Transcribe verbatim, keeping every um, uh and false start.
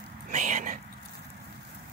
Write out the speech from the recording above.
Man.